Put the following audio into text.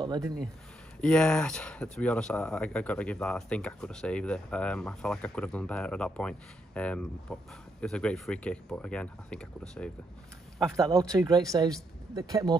There, didn't you? Yeah, to be honest, I got to give that. I think I could have saved it. I felt like I could have done better at that point. But it was a great free kick. But again, I think I could have saved it. After that, though, two great saves that kept more.